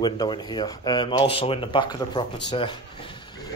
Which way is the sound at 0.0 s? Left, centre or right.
Centre.